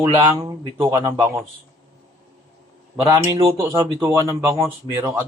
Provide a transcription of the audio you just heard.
Kulang bituka ng bangos. Maraming luto sa bituka ng bangos. Merong